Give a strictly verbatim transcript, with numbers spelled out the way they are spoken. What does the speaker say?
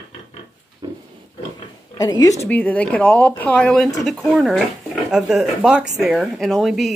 And it used to be that they could all pile into the corner of the box there and only be